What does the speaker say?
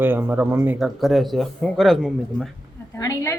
અમારા મમ્મી કાંઈક કરે છે. શું કરે છે મમ્મી તમે? ધાણી લાવી.